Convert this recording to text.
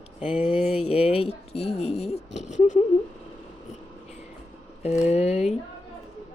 এই এই কি এই।